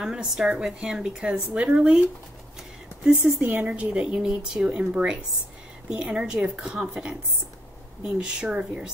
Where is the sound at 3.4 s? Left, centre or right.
Right.